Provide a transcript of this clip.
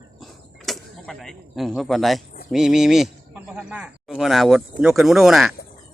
บ่ปานใด บ่ปานใดมี มันบ่ทันมา หัวหน้าวุฒิยกขึ้นมาดูหัวหน้า